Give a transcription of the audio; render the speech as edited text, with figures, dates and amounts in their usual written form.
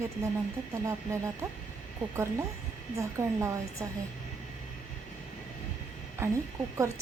घेतल्यानंतर त्याला आपल्याला आता कुकरला झाकण लावायचं आहे आणि कुकर.